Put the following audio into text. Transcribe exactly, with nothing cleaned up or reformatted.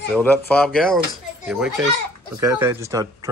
Filled up five gallons. Yeah, wait, Case. Okay, okay, just now turn.